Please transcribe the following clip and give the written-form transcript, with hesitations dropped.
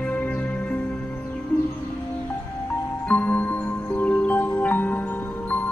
(no speech)